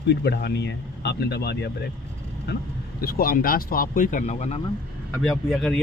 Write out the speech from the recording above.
Speed बढ़ानी है, आपने दबा दिया ब्रेक, है ना। तो इसको अंदाज़ तो आपको ही करना होगा ना मैम। अभी आप अगर ये।